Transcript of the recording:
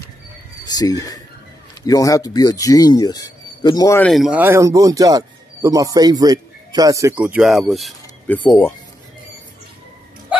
See, you don't have to be a genius. Good morning, Maayong Buntag, with my favorite tricycle drivers before.